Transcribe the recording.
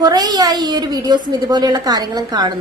കുറേയായി ഈ ഒരു വീഡിയോസും ഇതുപോലെയുള്ള കാര്യങ്ങളും കാണുന്നു.